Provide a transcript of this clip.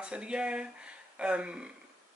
I said, yeah.